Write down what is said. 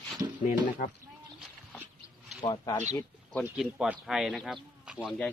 เน้นนะครับ ปลอดสารพิษ คนกินปลอดภัยนะครับ ห่วงใย